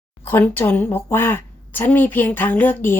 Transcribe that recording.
คนจนบอกว่าฉันมีเพียงทางเลือกเดียว